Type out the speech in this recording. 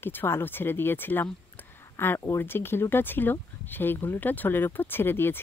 কিছু আলু ছেড়ে দিয়েছিলাম, আর ওর যে ঘিলুটা ছিল সেই ঘিলুটা ঝোলের উপর ছেড়ে দিয়েছি।